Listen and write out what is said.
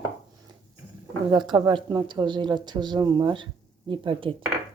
Burada kabartma tozuyla tuzum var. Bir paket.